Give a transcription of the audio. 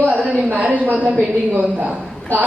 ಆದ್ರೆ ನಿಮ್ ಮ್ಯಾರೇಜ್ ಮಾತ್ರ ಪೆಂಡಿಂಗು ಅಂತ.